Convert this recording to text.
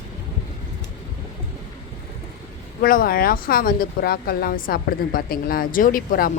இவ்வளவு அழகாக வந்து புறாக்கள்லாம் சாப்பிடுதுன்னு பார்த்தீங்களா? ஜோடி புறா.